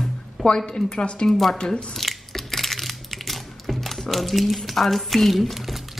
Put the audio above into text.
Quite interesting bottles. So these are sealed.